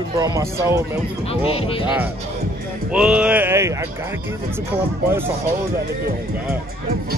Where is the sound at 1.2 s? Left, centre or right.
Left.